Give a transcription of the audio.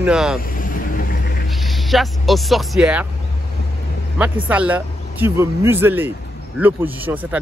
Chasse aux sorcières. Macky Sall qui veut museler l'opposition, c'est-à-dire.